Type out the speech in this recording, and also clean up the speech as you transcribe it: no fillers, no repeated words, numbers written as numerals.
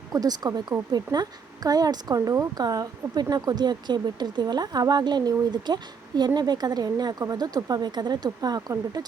ಕುದಿಸ್ಕೋಬೇಕು ಉಪ್ಪಿಟ್ಟನ್ನ. ಕೈ ಆಡಿಸ್ಕೊಂಡು ಉಪ್ಪಿಟ್ಟನ್ನ ಕುದಿಯೋಕ್ಕೆ ಬಿಟ್ಟಿರ್ತೀವಲ್ಲ, ಆವಾಗಲೇ ನೀವು ಇದಕ್ಕೆ ಎಣ್ಣೆ ಬೇಕಾದರೆ ಎಣ್ಣೆ ಹಾಕ್ಕೋಬೋದು, ತುಪ್ಪ ಬೇಕಾದರೆ ತುಪ್ಪ ಹಾಕ್ಕೊಂಡ್ಬಿಟ್ಟು.